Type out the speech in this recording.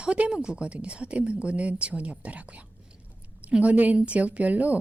서대문구거든요. 서대문구는 지원이 없더라고요. 이거는 지역별로.